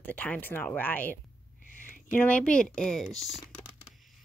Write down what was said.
The time's not right. You know, maybe it is.